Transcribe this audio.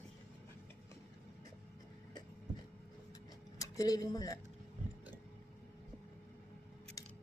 Silipin mo na.